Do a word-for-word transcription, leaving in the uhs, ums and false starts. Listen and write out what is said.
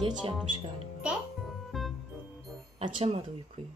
Geç yatmış galiba. De. Açamadı uykuyu.